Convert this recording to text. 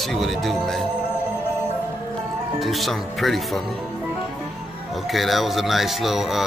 See what it do, man. Do something pretty for me. Okay, that was a nice little